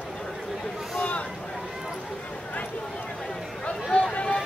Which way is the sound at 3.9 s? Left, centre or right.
Left.